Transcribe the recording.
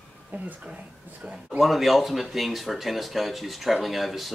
It is great. It's great. One of the ultimate things for a tennis coach is travelling overseas.